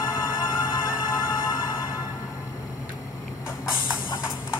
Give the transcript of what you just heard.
(no speech)